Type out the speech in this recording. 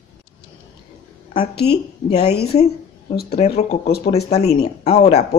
Aquí ya hice los tres rococós por esta línea. Ahora, por